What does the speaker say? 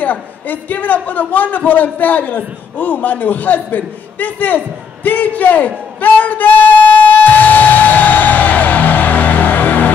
It's giving up for the wonderful and fabulous, ooh, my new husband. This is DJ Verde!